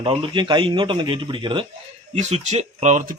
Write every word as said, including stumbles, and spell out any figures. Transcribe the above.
ഒരിക്കലും കൈ ഇങ്ങോട്ടൊന്നും കയറ്റി പിടിക്കരുത്. ഈ സ്വിച്ച് പ്രവർത്തി.